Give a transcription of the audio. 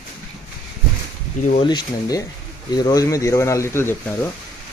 ఇది ఓలిస్టిన్ అండి. ఇది రోజు మీద 24 లీటర్లు చెప్పినారు.